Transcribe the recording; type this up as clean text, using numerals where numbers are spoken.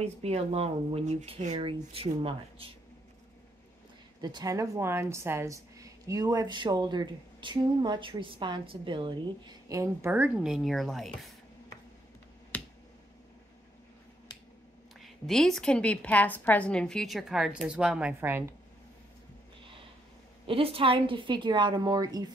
Be alone when you carry too much. The Ten of Wands says you have shouldered too much responsibility and burden in your life. These can be past, present, and future cards as well, my friend. It is time to figure out a more